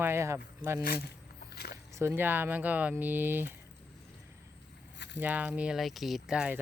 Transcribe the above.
ครับ มัน สวนยางมันก็มี ยางมีอะไรกรีดได้